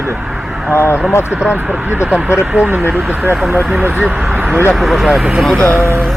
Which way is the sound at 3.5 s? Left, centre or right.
Right.